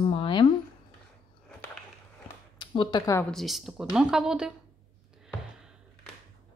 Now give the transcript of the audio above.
Снимаем. Вот такая вот здесь такое дно колоды.